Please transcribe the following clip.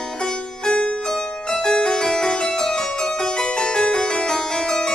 (no speech)